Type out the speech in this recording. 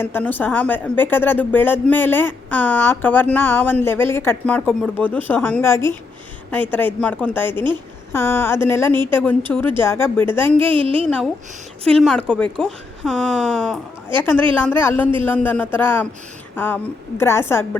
ಅಂತಲೂ ಸಹ. ಬೇಕಾದರೆ ಅದು ಬೆಳೆದ ಮೇಲೆ ಆ ಕವರ್ನ ಆ ಒಂದು ಲೆವೆಲ್ಗೆ ಕಟ್ ಮಾಡ್ಕೊಂಬಿಡ್ಬೋದು. ಸೊ ಹಾಗಾಗಿ ನಾನು ಈ ಥರ ಇದು ಮಾಡ್ಕೊತಾ ಇದ್ದೀನಿ. ಅದನ್ನೆಲ್ಲ ನೀಟಾಗಿ ಒಂಚೂರು ಜಾಗ ಬಿಡ್ದಂಗೆ ಇಲ್ಲಿ ನಾವು ಫಿಲ್ ಮಾಡ್ಕೋಬೇಕು. ಯಾಕಂದರೆ ಇಲ್ಲಾಂದರೆ ಅಲ್ಲೊಂದು ಇಲ್ಲೊಂದು ಅನ್ನೋ ಥರ ಗ್ರಾಸ್ ಆಗಿಬಿಡುತ್ತೆ.